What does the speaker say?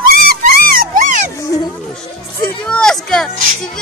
Сережка, тебе.